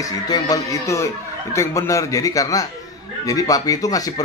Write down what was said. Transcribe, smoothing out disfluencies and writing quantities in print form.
Itu yang paling itu yang benar. Jadi karena jadi papi itu ngasih.